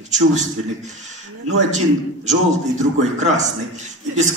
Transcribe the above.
Чувственных. Ну, один желтый, другой красный. И без